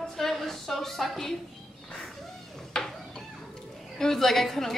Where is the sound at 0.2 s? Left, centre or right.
Centre.